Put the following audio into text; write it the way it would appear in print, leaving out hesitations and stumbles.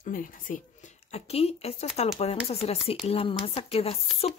Miren, así. Aquí esto hasta lo podemos hacer así. La masa queda súper.